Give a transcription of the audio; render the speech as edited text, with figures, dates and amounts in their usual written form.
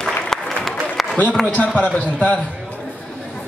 Voy a aprovechar para presentar.